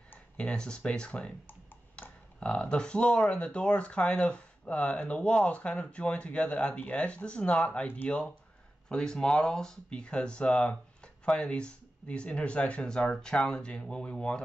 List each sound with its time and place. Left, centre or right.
0.4 s speech: centre
1.5 s typing: left
2.4 s speech: centre